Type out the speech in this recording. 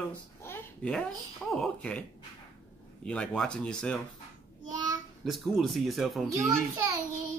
Yeah? Oh, okay. You like watching yourself? Yeah. It's cool to see yourself on TV.